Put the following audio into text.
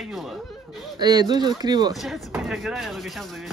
А я иду сейчас криво. Получается, по диагонали, я только сейчас заметил.